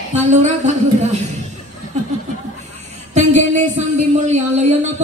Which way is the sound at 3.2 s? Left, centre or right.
Right.